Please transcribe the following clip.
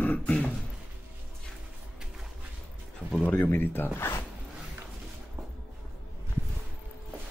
Fa odore di umidità.